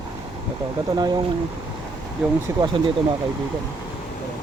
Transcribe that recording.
Ito, ganito na yung sitwasyon dito, mga kaibigan.